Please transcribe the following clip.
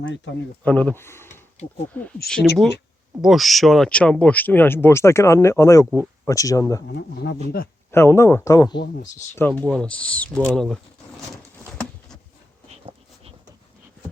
Anayı tanıyor. Anladım. O koku üste Şimdi bu çıkacak. boş şu an açacağım boş değil mi? Yani şimdi boş derken anne ana yok bu açacağında. Ana bunda. Ha onda mı? Tamam. Bu anasız. Tamam bu anasız. Bu analı.